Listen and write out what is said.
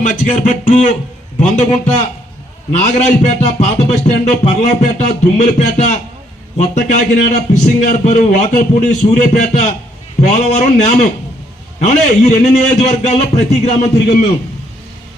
మత్స్యగారిపట్టు, బొందగుంట, నాగరాజుపేట, పాత బస్టాండు, పర్లాపేట, దుమ్ములపేట, కొత్త కాకినాడ, పిసింగార్పరు, వాకలపూడి, సూర్యాపేట, పోలవరం, నేమం. ఏమంటే ఈ 2 నియోజకవర్గాల్లో ప్రతి గ్రామం తిరిగాం మేము.